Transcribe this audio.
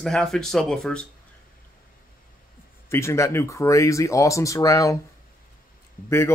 6.5-inch subwoofers featuring that new crazy awesome surround, big